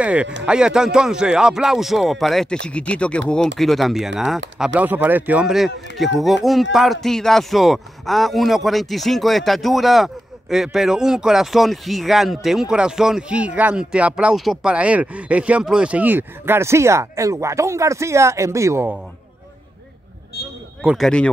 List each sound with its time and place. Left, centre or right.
0.0 s speech: centre
20.3 s a sound: left
20.8 s speech: centre